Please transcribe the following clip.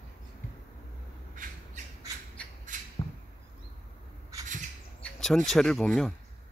전체를 보면.